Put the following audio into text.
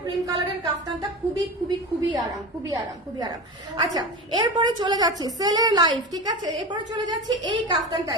Cream কালারের কাফতানটা খুবই খুবই খুবই আরাম, খুবই আরাম, খুবই আরাম। আচ্ছা, এরপরে চলে যাচ্ছি সেলের লাইফ, ঠিক আছে? এরপরে চলে যাচ্ছি এই কাফতানটা।